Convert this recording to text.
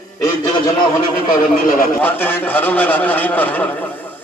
एक जगह जमा होने पे पाबंदी लगा दी। पढ़ते हैं, घरों में रहकर ही पढ़ें।